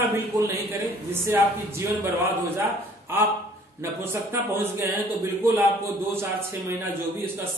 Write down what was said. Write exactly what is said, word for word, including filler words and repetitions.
बिल्कुल नहीं करें जिससे आपकी जीवन बर्बाद हो जाए। आप नपुंसकता पहुंच गए हैं तो बिल्कुल आपको दो चार छह महीना जो भी उसका।